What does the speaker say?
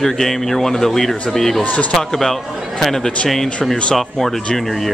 Your game, and you're one of the leaders of the Eagles. Just talk about kind of the change from your sophomore to junior year.